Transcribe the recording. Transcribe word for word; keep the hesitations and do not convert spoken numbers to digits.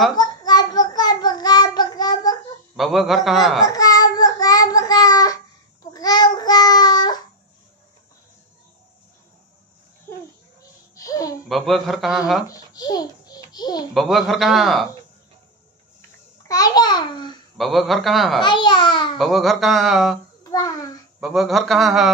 बबुआ घर कहाँ है? बबुआ घर कहाँ है? बबुआ घर कहाँ है? बबुआ घर कहाँ है? बबुआ घर कहाँ है? बबुआ घर कहाँ है?